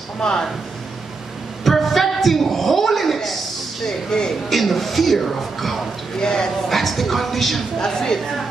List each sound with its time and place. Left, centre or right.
0.2 s speech: centre
1.6 s a sound: centre
3.8 s speech: centre
4.5 s a woman's voice: centre
6.2 s speech: centre
6.7 s a woman's voice: centre